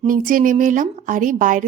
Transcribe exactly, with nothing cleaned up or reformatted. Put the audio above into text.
নিচে নেমে এলাম আর এই বাইরে।